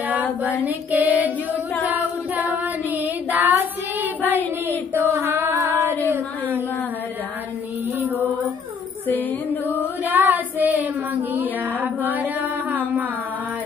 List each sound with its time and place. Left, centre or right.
0.7 s female singing: right
5.0 s a sound: right
9.0 s music: left
10.0 s child singing: right
11.3 s mantra: right